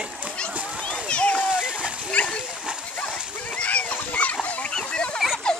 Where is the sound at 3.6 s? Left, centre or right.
Left.